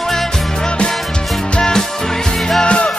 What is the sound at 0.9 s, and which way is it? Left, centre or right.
Music, centre.